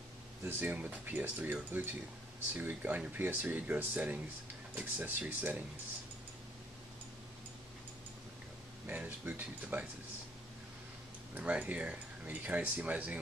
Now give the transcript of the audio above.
The Xoom with the PS3 over Bluetooth. So you would, on your PS3, you'd go to Settings, Accessory Settings, Manage Bluetooth Devices. And right here, I mean, you can already see my Xoom.